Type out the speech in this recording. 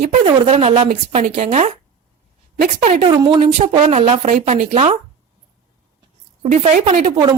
இப்போ இதை ஒரு தடவை நல்லா மிக்ஸ் பண்ணிக்கோங்க. மிக்ஸ் பண்ணிட்டு ஒரு 3 நிமிஷம் போல நல்லா ஃப்ரை பண்ணிக்கலாம். இப்படி ஃப்ரை பண்ணிட்டு போடும்போது